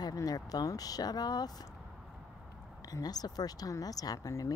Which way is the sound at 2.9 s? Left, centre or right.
Left.